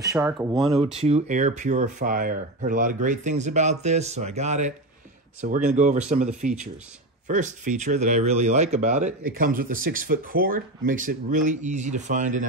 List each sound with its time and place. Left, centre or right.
0.0 s speech: centre
1.0 s speech: right